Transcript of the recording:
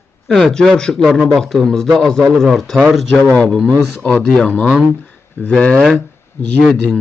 Evet, cevap şıklarına baktığımızda azalır artar cevabımız Adıyaman ve 7.